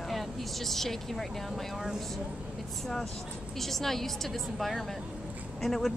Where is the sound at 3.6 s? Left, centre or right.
Centre.